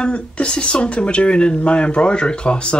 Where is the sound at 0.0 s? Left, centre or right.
Left.